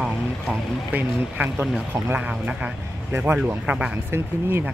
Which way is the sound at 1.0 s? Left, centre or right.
Right.